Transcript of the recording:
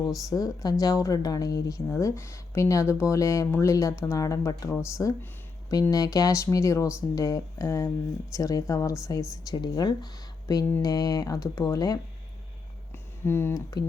Rose, Thanjavur റെഡാണ് ഈ ഇരിക്കുന്നത്. പിന്നെ അതുപോലെ മുള്ളില്ലാത്ത നാടൻ ബട്ടർ റോസ്, പിന്നെ കാശ്മീരി റോസിന്റെ ചെറിയ കവർ സൈസ് ചെടികൾ, പിന്നെ അതുപോലെ പിന്നെ.